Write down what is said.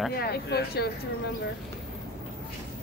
Yeah. A photo to remember.